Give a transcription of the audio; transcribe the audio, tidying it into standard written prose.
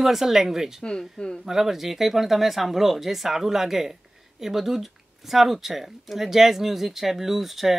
Universal language, બરાબર? જે કંઈ પણ તમે સાંભળો, જે સારું લાગે એ બધું જ સારું જ છે. એટલે જેઝ મ્યુઝિક છે, બ્લૂઝ છે.